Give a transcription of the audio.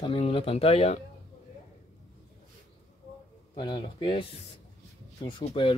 También una pantalla para los pies, su super.